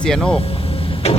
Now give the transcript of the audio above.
เซียโน่